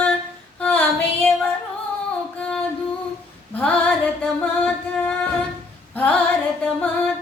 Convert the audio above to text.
ఆమె ఎవరో కాదు, భారతమాత, భారతమాత.